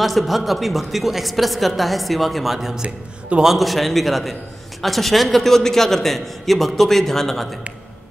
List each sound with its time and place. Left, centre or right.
0.0 s a woman's voice: centre
2.8 s a man's voice: centre
3.4 s a woman's voice: centre